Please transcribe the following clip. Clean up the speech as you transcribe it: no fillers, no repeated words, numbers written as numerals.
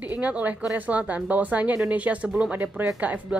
Diingat oleh Korea Selatan bahwasanya Indonesia sebelum ada proyek KF-21